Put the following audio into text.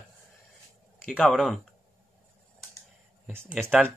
Qué cabrón. Está el